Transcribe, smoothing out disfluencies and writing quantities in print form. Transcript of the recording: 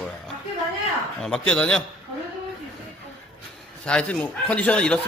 거야? 막 뛰어다녀요. 어, 막 뛰어다녀? 걸어다닐 수 있으니까. 자, 하여튼 뭐 컨디션은 이렇습니다.